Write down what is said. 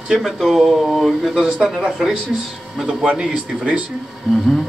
Και με τα ζεστά νερά χρήσης, με το που ανοίγεις τη βρύση,